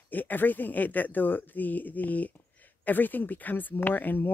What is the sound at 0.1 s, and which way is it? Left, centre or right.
Speech, left.